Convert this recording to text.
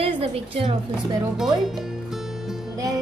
This is the picture of the Sparrowbolt. Then